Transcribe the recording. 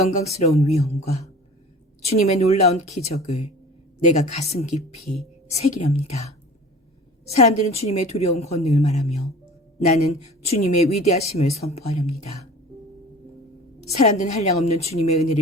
영광스러운 위엄과 주님의 놀라운 기적을 내가 가슴 깊이 새기렵니다. 사람들은 주님의 두려운 권능을 말하며 나는 주님의 위대하심을 선포하렵니다. 사람들은 한량없는 주님의 은혜를